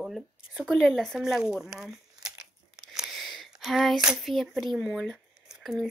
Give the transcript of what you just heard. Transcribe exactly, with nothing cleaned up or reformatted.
Sucul îl lăsăm la urmă. Hai să fie primul, că mi-l